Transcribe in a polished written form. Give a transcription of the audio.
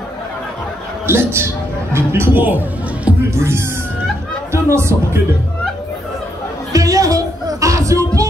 Let the poor breathe. Do not suffocate them. They hear as you put.